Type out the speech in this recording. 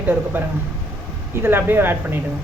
இருக்குது பாருங்கள், இதில் அப்படியே ஆட் பண்ணிவிடுங்க.